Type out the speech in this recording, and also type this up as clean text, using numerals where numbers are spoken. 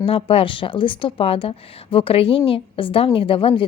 На 1 листопада в Україні з давніх давен.